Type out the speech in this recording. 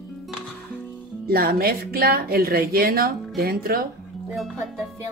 La mezcla, el relleno dentro. We'll put the